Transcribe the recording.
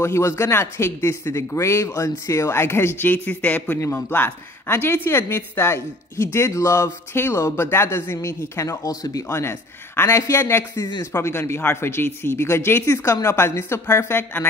He was gonna take this to the grave until I guess JT started putting him on blast. And JT admits that he did love Taylor, but that doesn't mean he cannot also be honest. And I fear next season is probably going to be hard for JT because JT is coming up as Mr. Perfect, and